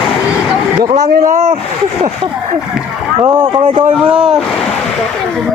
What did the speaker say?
Joke lang yun ah. Oh, kaway-kaway mo na.